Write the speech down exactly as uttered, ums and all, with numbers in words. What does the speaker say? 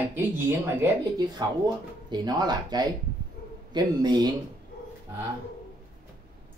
Chữ diện mà ghép với chữ khẩu á, thì nó là cái cái miệng à.